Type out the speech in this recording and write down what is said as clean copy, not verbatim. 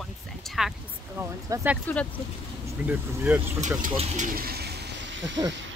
Ein Tag des Grauens. Was sagst du dazu? Ich bin deprimiert, ich bin kein Sport gewesen.